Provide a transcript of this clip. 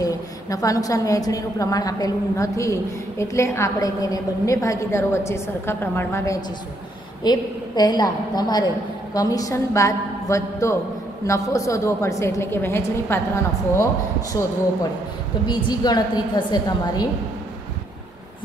નફા નુકસાન વહેંચણીનું પ્રમાણ આપેલું નથી, એટલે આપણે તેને બંને ભાગીદારો વચ્ચે સરખા પ્રમાણમાં વહેંચીશું. એ પહેલાં તમારે કમિશન બાદ વધતો નફો શોધવો પડશે, એટલે કે વહેંચણી પાત્ર નફો શોધવો પડે. તો બીજી ગણતરી થશે તમારી.